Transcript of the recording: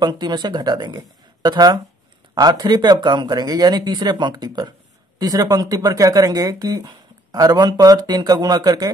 पंक्ति में से घटा देंगे। तथा R3 पे अब काम करेंगे, यानी तीसरे पंक्ति पर। तीसरे पंक्ति पर क्या करेंगे कि R1 पर 3 का गुणा करके।